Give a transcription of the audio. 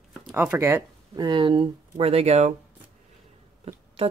I'll forget and where they go. But